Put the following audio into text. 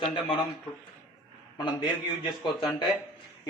అంటే మనం దేనికి యూజ్ చేసుకోవచ్చు అంటే.